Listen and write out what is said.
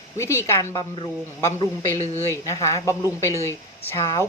วิธีการบำรุงบำรุงไปเลยนะคะบำรุงไปเลยเช้า